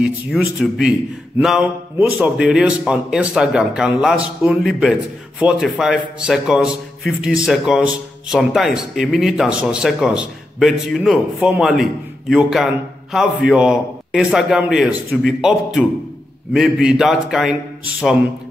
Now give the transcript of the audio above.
It used to be. Now, most of the reels on Instagram can last only but 45 seconds, 50 seconds, sometimes a minute and some seconds. But you know, formerly, you can have your Instagram reels to be up to maybe that kind some.